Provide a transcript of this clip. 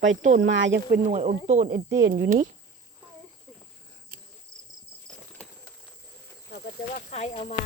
ไปต้นมายังเป็นหน่วยอนต้นเอ็นเตียนอยู่นี่ เขาก็จะว่าใครเอามา